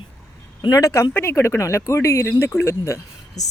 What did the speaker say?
உன்னோட கம்பெனி கொடுக்கணும்ல, கூடி இருந்து குளிர்ந்து.